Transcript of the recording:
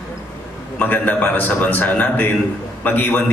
Maganda para sa bansa natin. Mag-iwan.